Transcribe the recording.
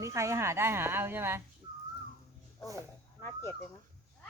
นี่ใครหาได้หาเอาใช่ไหม โอ้โหน่าเกลียดเลยนะ